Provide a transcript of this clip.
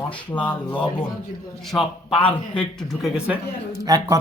মশলা, লবণ সব পারফেক্ট ঢুকে গেছে। এক।